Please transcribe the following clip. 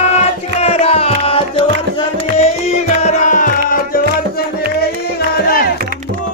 करा, आज वर्षन येई घरा, आज वर्षन येई घरा.